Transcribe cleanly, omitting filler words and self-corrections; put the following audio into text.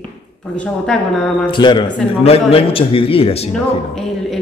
Porque yo hago tango nada más. Claro, no hay muchas vidrieras, imagino.